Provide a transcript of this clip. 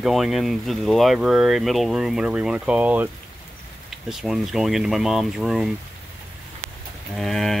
Going into the library, middle room, whatever you want to call it. This one's going into my mom's room. And